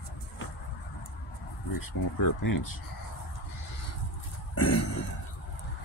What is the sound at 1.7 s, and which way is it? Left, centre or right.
Speech, left.